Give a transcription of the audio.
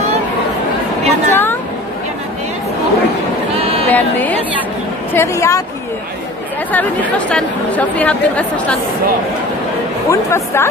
Butter, Béarnaise, Teriyaki. Das erste habe ich nicht verstanden. Ich hoffe, ihr habt den Rest verstanden. Und was ist das?